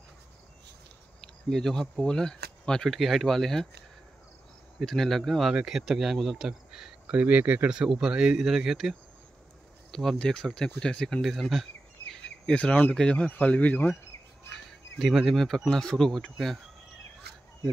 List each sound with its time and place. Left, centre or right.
1.2 s speech: centre
4.7 s speech: centre
5.5 s speech: centre
7.2 s speech: right
7.7 s speech: centre
9.8 s speech: centre
11.2 s speech: centre
12.1 s a sound: centre
12.9 s speech: centre
13.2 s speech: left
15.0 s speech: centre
15.4 s speech: centre